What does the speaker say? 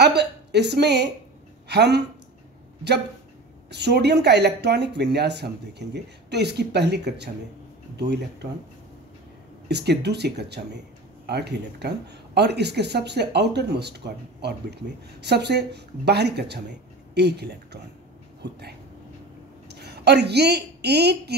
अब इसमें हम जब सोडियम का इलेक्ट्रॉनिक विन्यास हम देखेंगे तो इसकी पहली कक्षा में 2 इलेक्ट्रॉन, इसके दूसरी कक्षा में 8 इलेक्ट्रॉन और इसके सबसे outer most orbit में, सबसे बाहरी कक्षा में 1 इलेक्ट्रॉन होता है। और ये एक